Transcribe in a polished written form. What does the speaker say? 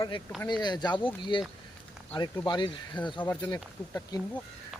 একটুখানি যাবো, গিয়ে আর একটু বাড়ির সবার জন্য একটু টুকটাক কিনবো।